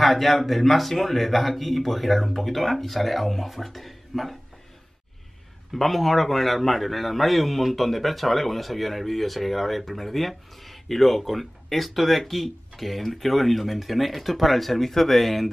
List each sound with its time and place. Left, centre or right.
0.0 s a man's voice: centre
5.7 s a man's voice: centre